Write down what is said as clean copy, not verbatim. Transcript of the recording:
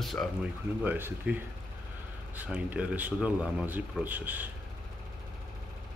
წარმოიქმნება ესეთი საინტერესო და ლამაზი პროცესი.